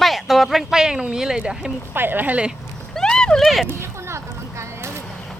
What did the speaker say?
แปะตัวเป้งๆตรงนี้เลยเดี๋ยวให้มึงแปะไว้ให้เลย เล่นเล่น นี่คุณออกกำลังกายแล้วหรือยัง